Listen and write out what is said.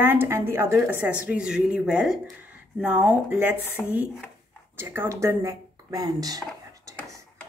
And the other accessories really well. Now let's see, check out the neckband. Here it is.